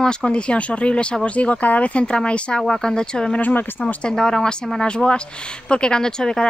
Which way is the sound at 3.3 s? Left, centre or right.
Left.